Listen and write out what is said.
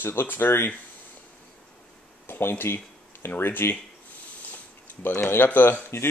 It looks very pointy and ridgy, but you know, you got the, you do